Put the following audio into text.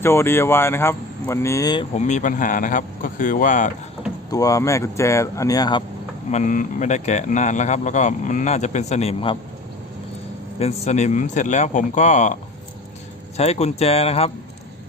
โจ DIY นะครับ วันนี้ผมมีปัญหานะครับ ก็คือว่า ตัวแม่กุญแจอันเนี้ยครับ มันไม่ได้แกะนานแล้วครับ แล้วก็มันน่าจะเป็นสนิมครับ เป็นสนิมเสร็จแล้วผมก็ ใช้กุญแจนะครับ